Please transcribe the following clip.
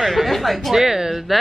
That's like Yeah,